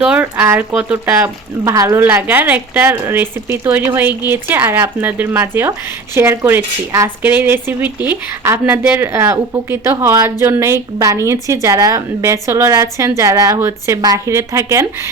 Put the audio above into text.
আর কতটা ভালো লাগার একটা রেসিপি তৈরি হয়ে গিয়েছে, আর আপনাদের মাঝেও শেয়ার করেছি। আজকের এই রেসিপিটি আপনাদের উপকৃত হওয়ার জন্যই বানিয়েছি। যারা ব্যাচেলর আছেন, যারা হচ্ছে বাহিরে থাকেন,